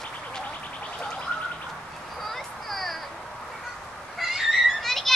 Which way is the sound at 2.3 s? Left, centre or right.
Centre.